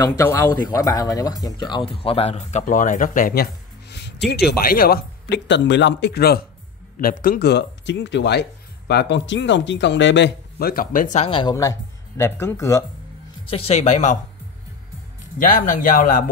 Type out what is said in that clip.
Dòng châu Âu thì khỏi bàn rồi nha bác, dòng châu Âu thì khỏi bàn rồi. Cặp loa này rất đẹp nha. 9,7 triệu nha bác. Dixon 15 XR đẹp cứng cửa, 9,7 triệu. Và con 9090 DB mới cập bến sáng ngày hôm nay, đẹp cứng cửa, sexy 7 màu. Giá em đang giao là.